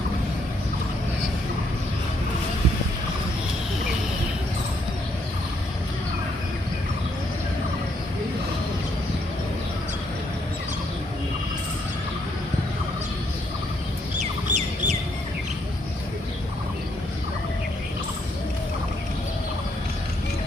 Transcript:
(no speech)